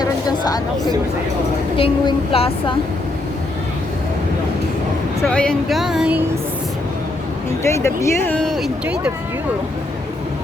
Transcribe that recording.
Meron dyan sa ano, King Wing Plaza. So, ayan guys. Enjoy the view. Enjoy the view.